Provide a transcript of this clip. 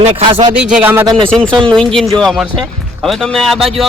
અને ખાસ વાત એ છે કે આમાં તમને સિમસનનું એન્જિન જોવા મળશે. હવે તમે આ બાજુ.